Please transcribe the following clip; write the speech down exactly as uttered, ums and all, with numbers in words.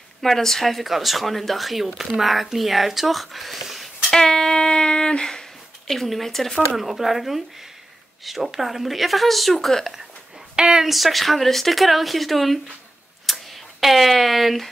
Maar dan schuif ik alles gewoon een dagje op. Maakt niet uit, toch? En ik moet nu mijn telefoon aan de oplader doen. Dus de oplader moet ik even gaan zoeken. En straks gaan we dus de cadeautjes doen. En